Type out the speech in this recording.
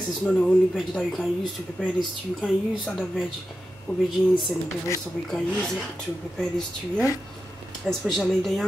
This is not the only veg that you can use to prepare this stew. You can use other veg, aubergines and the rest of it. You can use it to prepare this stew, yeah? Especially the young.